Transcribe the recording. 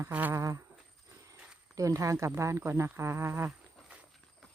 นะคะ เดินทางกลับบ้านก่อนนะคะ